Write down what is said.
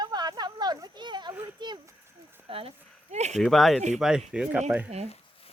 หวานทำหล่นเมื่อกี้เอามือจิ้ม ถือไป ถือไป ถือกลับไป